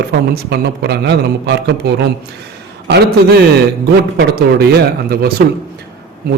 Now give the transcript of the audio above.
Performance பண்ண போகிறாங்க, அதை நம்ம பார்க்க போகிறோம். அடுத்தது கோட் படத்தோடைய அந்த வசூல்.